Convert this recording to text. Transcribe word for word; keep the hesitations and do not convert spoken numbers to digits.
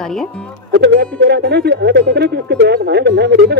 रही है। अच्छा, मैं आपसे कह रहा था ना कि आप ऐसा करें कि उसके जवाब हाँ या ना में देकर।